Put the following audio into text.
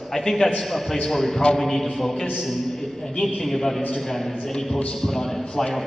I think that's a place where we probably need to focus, and a neat thing about Instagram is any post you put on it, fly.